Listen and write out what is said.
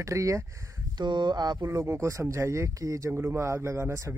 रही है, तो आप उन लोगों को समझाइए कि जंगलों में आग लगाना सभी।